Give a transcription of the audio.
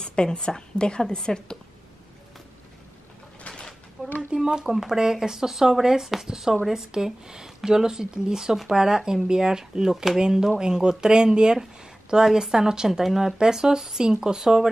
Dispensa, deja de ser tú. Por último, compré estos sobres que yo los utilizo para enviar lo que vendo en GoTrendier. Todavía están 89 pesos, 5 sobres.